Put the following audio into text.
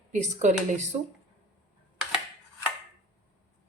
Piece કરી લઈશું.